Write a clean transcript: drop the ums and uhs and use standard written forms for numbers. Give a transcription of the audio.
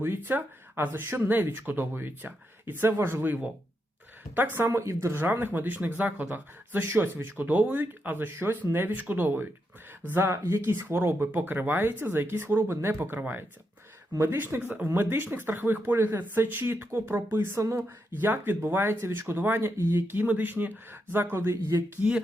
А за що не відшкодовуються. І це важливо. Так само і в державних медичних закладах. За щось відшкодовують, а за щось не відшкодовують. За якісь хвороби покривається, за якісь хвороби не покривається. В медичних страхових полісах це чітко прописано, як відбувається відшкодування і які медичні заклади, які